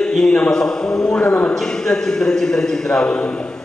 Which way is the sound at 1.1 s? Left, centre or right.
Left.